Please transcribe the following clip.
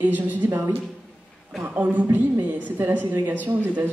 Et je me suis dit, ben oui, enfin, on l'oublie, mais c'était la ségrégation aux États-Unis.